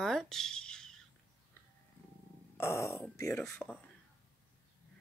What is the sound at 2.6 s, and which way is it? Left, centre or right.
Speech, left.